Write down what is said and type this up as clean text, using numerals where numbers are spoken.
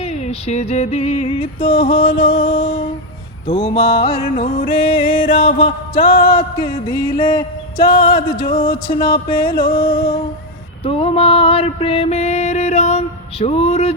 সে যে দীপ্ত হলো। তোমার নূরের আভা চাঁদকে দিলে চাঁদ জোছনা পেল। তোমার প্রেমের রং সূর্য।